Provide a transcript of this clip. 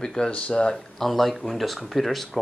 Because unlike Windows computers,